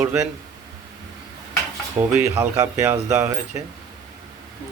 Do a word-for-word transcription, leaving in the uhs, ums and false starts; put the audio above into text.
করবেন। খুবই হালকা পেঁয়াজ দেওয়া হয়েছে।